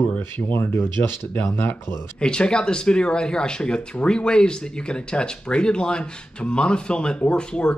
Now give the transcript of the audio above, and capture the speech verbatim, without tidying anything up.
If you wanted to adjust it down that close. Hey, check out this video right here. I show you three ways that you can attach braided line to monofilament or fluorocarbon.